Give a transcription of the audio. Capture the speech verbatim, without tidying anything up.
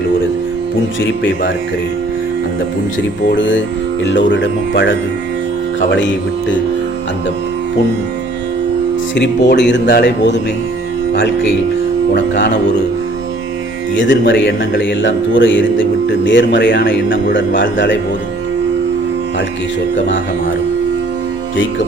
ஒரு புன்சிரிப்பை பார்க்கிறேன். அந்த புன்சிரிப்போடு எல்லோரிடமும் பழகு. கவலையை விட்டு அந்த புன் சிரிப்போடு இருந்தாலே போதுமே. வாழ்க்கையில் உனக்கான ஒரு எதிர்மறை எண்ணங்களை எல்லாம் தூர எறிந்துவிட்டு நேர்மறையான எண்ணங்களுடன் வாழ்ந்தாலே போதும், வாழ்க்கை சொர்க்கமாக மாறும். ஜெயிக்க.